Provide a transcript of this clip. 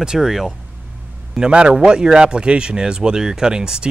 Material. No matter what your application is, whether you're cutting steel,